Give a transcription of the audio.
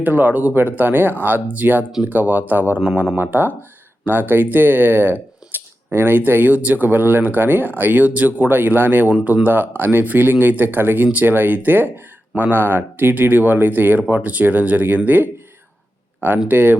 అడుగు పెడతానే ఆధ్యాత్మిక వాతావరణం అన్నమాట. నేనైతే అయోధ్యకు వెళ్ళలేను, కానీ అయోధ్య కూడా ఇలానే ఉంటుందా అనే ఫీలింగ్ అయితే కలిగించేలా అయితే మన టీటీడీ వాళ్ళు అయితే ఏర్పాటు చేయడం జరిగింది. అంటే.